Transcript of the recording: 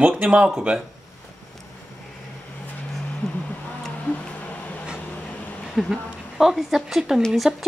Млъкни малко, бе. Ох, зъбчето ми, зъбчето.